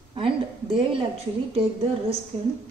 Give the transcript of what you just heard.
And they will actually take the risk in.